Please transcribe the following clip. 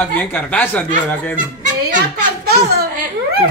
Bien Kardashian, dijo la gente. Iba con todo.